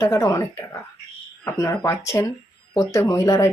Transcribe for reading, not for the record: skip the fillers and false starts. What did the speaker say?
টাকাটা অনেক টাকা আপনারা পাচ্ছেন, প্রত্যেক মহিলারাই।